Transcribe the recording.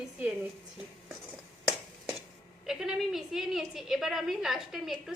মিশিয়ে নিচ্ছি। এখানে আমি মিশিয়ে নিয়েছি। এবার আমি লাস্টে আমি একটু